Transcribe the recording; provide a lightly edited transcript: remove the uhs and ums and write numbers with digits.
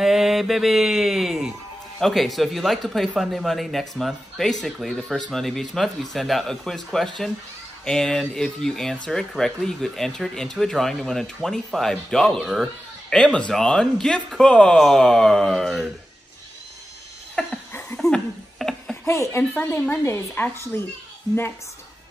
Hey, baby! Okay, so if you'd like to play Funday Monday next month, basically the first Monday of each month, we send out a quiz question, and if you answer it correctly, you could enter it into a drawing to win a $25 Amazon gift card. Hey, and Funday Monday is actually next